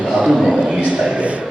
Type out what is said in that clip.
ಅದು ಅನ್ನಿಸ್ತಾ ಇದೆ.